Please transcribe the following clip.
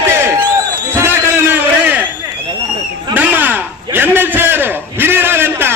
ಸುಧಾಕರನ್ ಅವರೇ, ನಮ್ಮ MLC ಅವರು ಹಿರಿಯರಾದಂತ.